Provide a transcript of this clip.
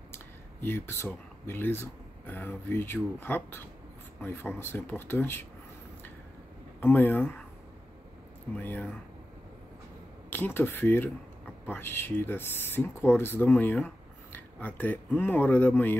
E aí pessoal, beleza? É um vídeo rápido, uma informação importante. Amanhã, quinta-feira, a partir das 5 horas da manhã até 1 hora da manhã.